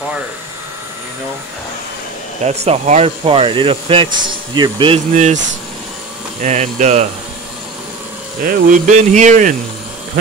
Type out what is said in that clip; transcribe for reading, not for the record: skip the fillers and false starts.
Part, you know, that's the hard part. It affects your business, and yeah, we've been here and